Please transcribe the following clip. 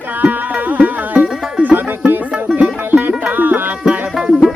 সবে কিছু কিনলে টাকায় বন্ধু।